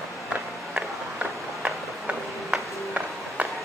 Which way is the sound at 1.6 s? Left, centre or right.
Centre.